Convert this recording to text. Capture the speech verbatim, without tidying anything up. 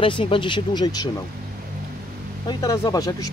Racing będzie się dłużej trzymał. No i teraz zobacz, jak już